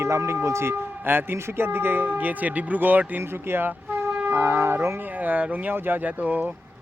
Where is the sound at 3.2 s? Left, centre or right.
Right.